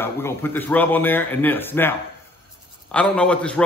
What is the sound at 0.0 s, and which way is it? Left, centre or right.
A man's voice, centre.